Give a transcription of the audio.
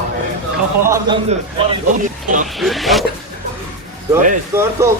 Kafalar döndü. 4 oldu.